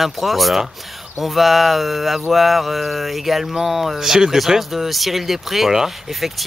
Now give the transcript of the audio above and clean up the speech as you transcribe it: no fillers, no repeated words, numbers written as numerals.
Prost. Voilà. On va avoir également la présence de Cyril Despres, voilà. Effectivement.